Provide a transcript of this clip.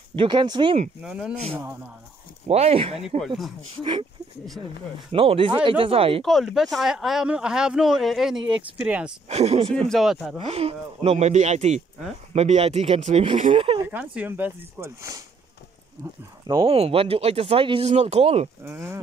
You can swim. No. No. Why? Many cold. No, this is I not only exercise. cold, but I have no any experience to swim the water. Huh? No, maybe IT. Huh? Maybe IT can swim. I can't swim, but it's cold. No, when you exercise, this is not cold.